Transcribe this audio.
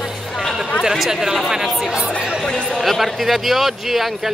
per poter accedere alla Final Six. La partita di oggi anche a